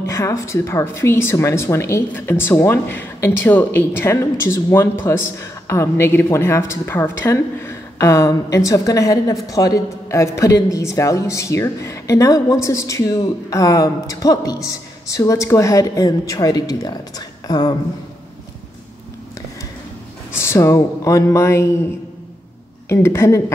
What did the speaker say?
Half to the power of 3, so minus 1/8, and so on, until a10, which is 1 plus negative 1/2 to the power of 10. And so I've gone ahead and I've put in these values here, and now it wants us to plot these. So let's go ahead and try to do that. So on my independent